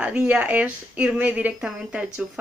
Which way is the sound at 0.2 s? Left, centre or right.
Centre.